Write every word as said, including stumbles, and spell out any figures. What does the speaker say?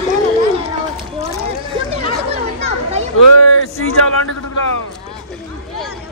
ஏய், சீஜா விளாண்டுக்கிட்டு இருக்கான்.